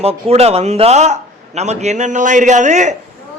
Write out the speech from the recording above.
நம்ம கூட வந்தா நமக்கு என்னென்னலாம் இருக்காது?